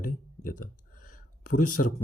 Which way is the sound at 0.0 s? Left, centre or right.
Left.